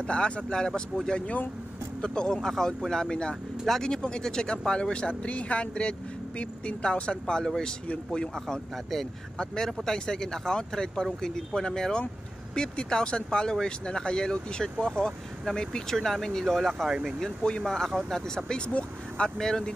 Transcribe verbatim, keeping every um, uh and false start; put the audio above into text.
Taas at lalabas po dyan yung totoong account po namin na lagi niyo pong ito-check ang followers sa three hundred fifteen thousand followers. Yun po yung account natin. At meron po tayong second account, Red Parunquin din po, na merong fifty thousand followers na naka-yellow t-shirt po ako na may picture namin ni Lola Carmen. Yun po yung mga account natin sa Facebook at meron din